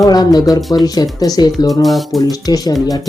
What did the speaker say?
लोणावळा नगर परिषद तसेच Lonavala police station या.